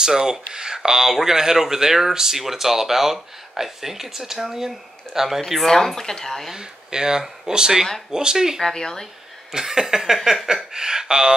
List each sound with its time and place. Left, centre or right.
0.0 s speech: centre
6.5 s speech: centre
8.6 s speech: centre
9.5 s speech: centre
10.7 s speech: centre